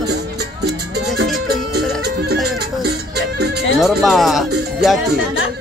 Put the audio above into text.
Besitos y abrazos para todos. Norma Jackie.